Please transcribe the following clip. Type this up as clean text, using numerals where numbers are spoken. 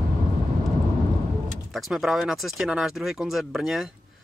Tak jsme právě na cestě na náš druhý koncert v Brně.